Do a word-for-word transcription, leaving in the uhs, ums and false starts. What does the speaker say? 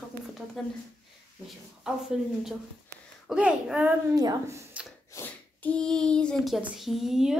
Trockenfutter drin. Muss ich auch auffüllen und so. Okay, ähm, ja. Die sind jetzt hier.